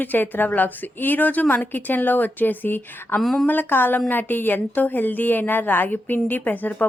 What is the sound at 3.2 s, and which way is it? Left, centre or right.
Speech, centre.